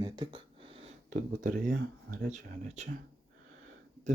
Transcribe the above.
Магнітик. Тут батарея гаряча, гаряча.